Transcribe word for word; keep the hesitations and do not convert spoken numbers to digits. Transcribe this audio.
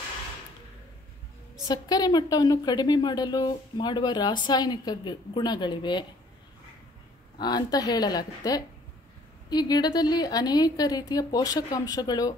ಸಕ್ಕರೆ ಮಟ್ಟವನ್ನು ಕಡಿಮೆ ಮಾಡಲು ಮಾಡುವ ರಾಸಾಯನಿಕ ಗುಣಗಳಿವೆ ಅಂತ ಹೇಳಲಾಗುತ್ತೆ. ಈ ಗಿಡದಲ್ಲಿ ಅನೇಕ ರೀತಿಯ ಪೋಷಕಾಂಶಗಳು.